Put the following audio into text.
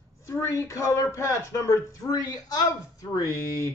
Three-color patch number 3 of 3.